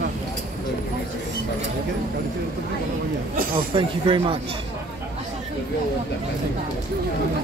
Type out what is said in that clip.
Oh, thank you very much.